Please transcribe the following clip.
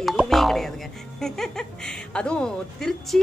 எதுவுமே கிடையாதுங்க. அதுவும் திருச்சி.